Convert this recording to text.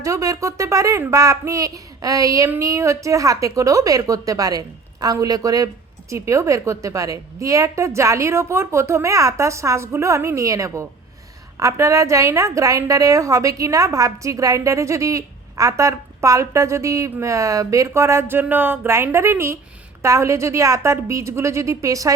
বের করতে পারেন বা আপনি এমনি হচ্ছে হাতে করেও বের করতে পারেন, আঙুলে করে চিপেও বের করতে পারেন। দিয়ে একটা জালির ওপর প্রথমে আতার শাঁসগুলো আমি নিয়ে নেব। আপনারা জানি না গ্রাইন্ডারে হবে কি না, ভাবছি গ্রাইন্ডারে যদি আতার পাল্পটা যদি বের করার জন্য গ্রাইন্ডারে নিই, তাহলে যদি আতার বীজগুলো যদি পেশায়।